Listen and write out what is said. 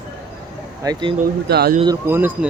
काही तुम्ही बघू शकता, आजूबाजूला कोणच नाही.